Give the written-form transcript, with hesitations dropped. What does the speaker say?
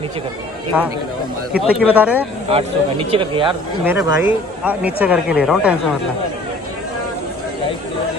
नीचे कर। हाँ, कितने की बता रहे हैं? 800 का। नीचे करके यार। मेरे भाई नीचे करके ले रहा हूँ, टेंशन मतलब।